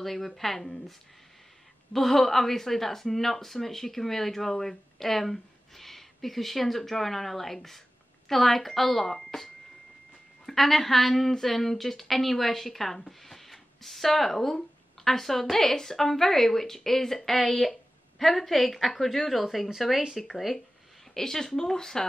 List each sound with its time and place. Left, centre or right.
0.0 s speech: centre
2.0 s speech: centre
13.2 s a sound: centre
15.0 s a woman's voice: centre
21.1 s speech: centre